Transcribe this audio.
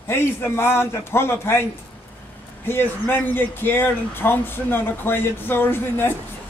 He's the man to pull a pint. He is Mimya Kieran Thompson on a quiet Thursday night.